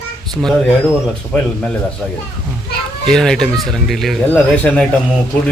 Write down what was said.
ಸುಮಾರು ಸರ್, 2.5 ಲಕ್ಷ ರೂಪಾಯಿ ಮೇಲೆ ಲಾಸ್ ಆಗಿದೆ. ಏನೇನು ಐಟಮ್ ಇದೆ ಸರ್ ಅಂಗಡಿಲಿ? ಎಲ್ಲ ration item, cool.